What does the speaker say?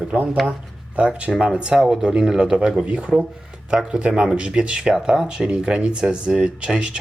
Wygląda, tak, czyli mamy całą Dolinę Lodowego Wichru, tak, tutaj mamy grzbiet świata, czyli granicę z częścią.